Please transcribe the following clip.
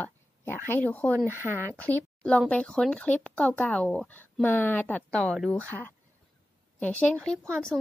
อยากให้ทุกคนหาคลิปลองไปค้นคลิปเก่าๆมาตัดต่อดูค่ะ อย่างเช่นคลิปความทรง